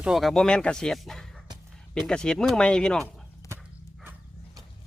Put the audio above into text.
โจกับโบแมนเกษตร เป็นเกษตรมือใหม่พี่น้อง